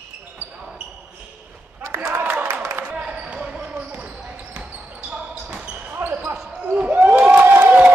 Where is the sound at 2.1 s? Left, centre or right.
Right.